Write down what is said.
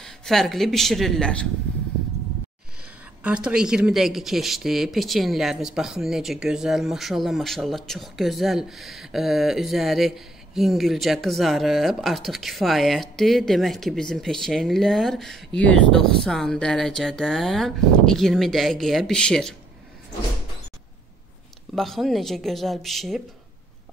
Fərqli bişirirlər. Artıq 20 dəqiqə keçdi. Peçenlərimiz baxın necə gözəl, maşallah maşallah çox gözəl, üzəri yüngülcə qızarıb, artıq kifayətdir. Demək ki, bizim peçenlər 190 dərəcədə 20 dəqiqəyə bişir. Baxın necə gözəl bişib.